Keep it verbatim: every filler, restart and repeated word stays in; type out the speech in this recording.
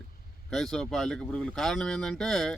కైసోప, అల్లిక పురుగులు. కారణం ఏంటంటే.